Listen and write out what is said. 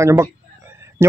Ñu mơ̆k.